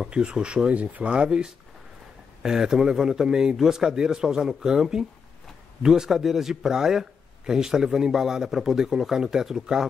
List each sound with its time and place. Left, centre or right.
0.0 s a man's voice: centre